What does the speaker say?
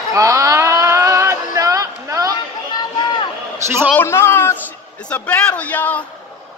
Ah, no, no. She's holding on. It's a battle, y'all.